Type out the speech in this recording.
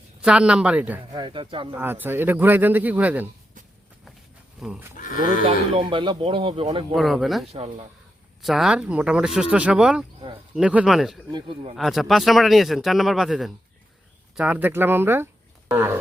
4 number এটা। হ্যাঁ, এটা 4 নাম্বার। আচ্ছা, এটা ঘুরাই দেন দেখি, ঘুরাই দেন। গরুর দাড়ি লম্বা, এলা বড় হবে, অনেক বড় হবে না? ইনশাআল্লাহ। 4, মোটামুটি সুস্থ সবল, হ্যাঁ, নিখুঁত মানের। নিখুঁত মানে। আচ্ছা, 5 নাম্বারটা নিয়েছেন, 4 নাম্বার বাদে দেন। 4 দেখলাম আমরা।